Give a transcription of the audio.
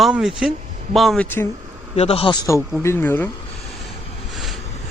Banvit'in ya da has tavuk mu bilmiyorum.